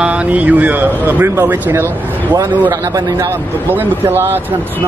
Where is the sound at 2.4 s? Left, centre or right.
Right.